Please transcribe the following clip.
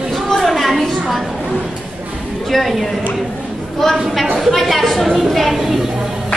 Kis koronám is van. Gyönyörű. Fordulj meg, hogy hagyj lásson mindenki.